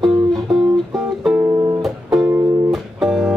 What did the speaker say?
(no speech)